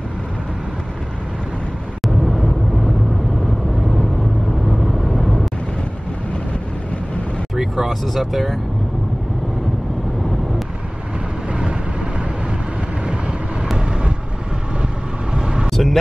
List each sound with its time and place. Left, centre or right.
2.0 s vehicle: centre
4.6 s vehicle: centre
7.5 s vehicle: centre
7.9 s speech: centre
13.0 s vehicle: right
15.3 s vehicle: right
15.7 s a sound: centre